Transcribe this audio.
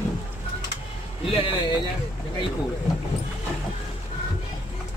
Relax, relax, jangan ikut.